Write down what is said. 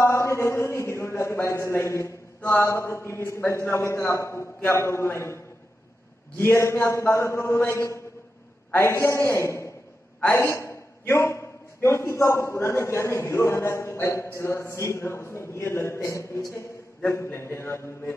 आपने regularly hero Honda की bike चलाई है तो आप अगर टीवीएस की बाइक चलाओगे तो आपको क्या प्रॉब्लम आएगी? गियर में आपकी बार बार प्रॉब्लम आएगी, आएगी या नहीं आएगी? आएगी। क्यों? क्योंकि जो आपको पुराना ज्ञान है हीरो होंडा की बाइक चलाना सीखना, उसमें गियर लगते हैं पीछे, जब प्लेटिना में।